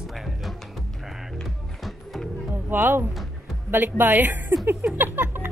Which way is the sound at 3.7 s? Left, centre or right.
Right.